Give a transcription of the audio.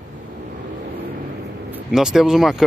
Nós temos uma câmera.